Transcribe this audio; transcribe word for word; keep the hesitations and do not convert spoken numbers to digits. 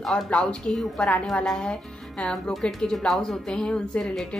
और ब्लाउज के ही ऊपर आने वाला है। ब्रोकेट के जो ब्लाउज होते हैं उनसे रिलेटेड।